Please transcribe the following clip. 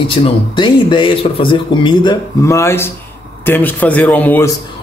Gente não tem ideias para fazer comida, mas temos que fazer o almoço.